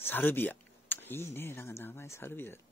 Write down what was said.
サルビア。いいね、なんか名前サルビア。